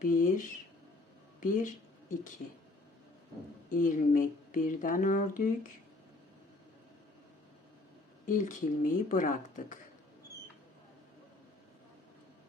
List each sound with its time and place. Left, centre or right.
0.0 s speech: left
3.7 s speech: left
8.3 s speech: left